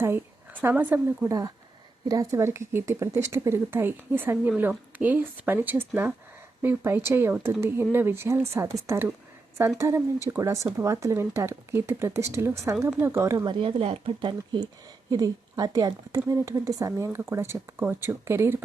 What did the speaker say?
సమాజంలో కూడా ఈ రాశి వారికి కీర్తి ప్రతిష్టలు పెరుగుతాయి. ఈ సమయంలో ఏ పని చేసినా మీకు పైచేయి అవుతుంది. ఎన్నో విజయాలు సాధిస్తారు. సంతానం నుంచి కూడా శుభవార్తలు వింటారు. కీర్తి ప్రతిష్టలు, సంఘంలో గౌరవ మర్యాదలు ఏర్పడటానికి ఇది అతి అద్భుతమైనటువంటి సమయంగా కూడా చెప్పుకోవచ్చు. కెరీర్.